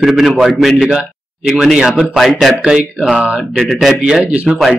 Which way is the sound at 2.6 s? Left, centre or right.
Centre.